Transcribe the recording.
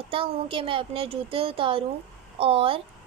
चाहता हूँ कि मैं अपने जूते उतारूँ और।